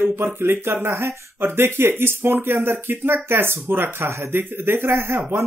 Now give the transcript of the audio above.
ऊपर क्लिक करना है और देखिए इस फोन के अंदर कितना कैश हो रखा है, देख रहे हैं।